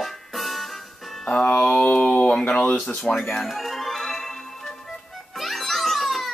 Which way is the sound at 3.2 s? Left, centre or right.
Centre.